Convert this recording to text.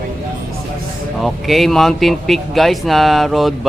Okay, Mountain Peak guys na road.